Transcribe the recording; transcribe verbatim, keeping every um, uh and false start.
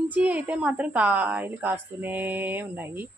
అయితే మాత్రం కాయలు కాస్తూనే ఉన్నాయి.